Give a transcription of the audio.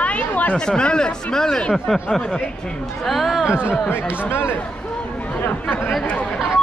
Mine was Smell it, smell it. I was 18. Oh. Quick, smell it.